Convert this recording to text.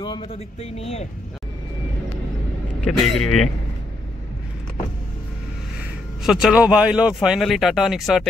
में तो दिखते ही नहीं है। क्या देख रही हो ये? सो चलो भाई लोग, फाइनली टाटा नेक्सा।